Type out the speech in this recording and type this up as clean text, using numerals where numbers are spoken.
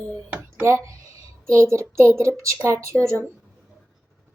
Böyle değdirip değdirip çıkartıyorum.